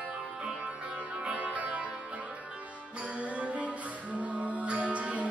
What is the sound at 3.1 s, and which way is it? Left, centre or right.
Music, right.